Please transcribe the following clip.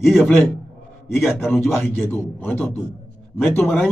Ye jɛ flɛ, ye jɛ adanu ji bɔ axi jɛ to mɔ etɔn to. Mɛ tɔn ma na.